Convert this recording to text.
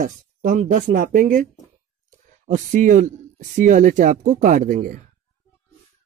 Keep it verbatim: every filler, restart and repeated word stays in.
दस। तो हम दस नापेंगे और सी और सी वाले चाप को काट देंगे।